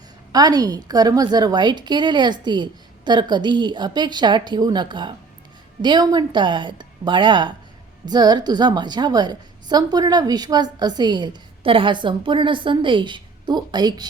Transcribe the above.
आणि कर्म जर वाईट केलेले असतील तर कधीही अपेक्षा ठेवू नका. देव म्हणतात, बाळा, जर तुझा माझ्यावर संपूर्ण विश्वास असेल तर हा संपूर्ण संदेश तू ऐकशील.